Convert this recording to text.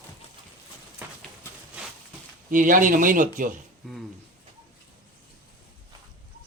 એ વ્યાણીને મહિનો જ થયો છે.